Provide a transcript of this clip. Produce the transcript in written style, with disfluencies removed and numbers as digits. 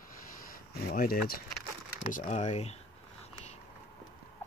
And what I did was I